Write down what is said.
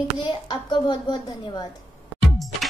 के लिए आपका बहुत बहुत धन्यवाद।